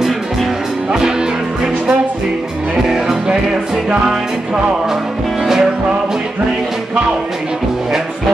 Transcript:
I bet there's rich folks eating in a fancy dining car. They're probably drinking coffee and smoking.